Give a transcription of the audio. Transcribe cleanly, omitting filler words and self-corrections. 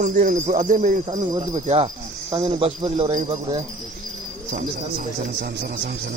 வந்து இப்போ அதே மாதிரி சாமி வருது பார்த்தியா? சாமி, எனக்கு பஸ் பரியில் ஒரு 5 ரூபா கொடு. சாமி சரணம், சாமி சரணம், சாமி சரணம், சாமி சரணம்.